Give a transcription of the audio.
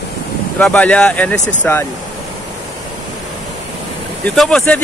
Trabalhar é necessário. Então você